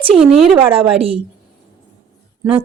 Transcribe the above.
চেনের বাড়াবাড়ি।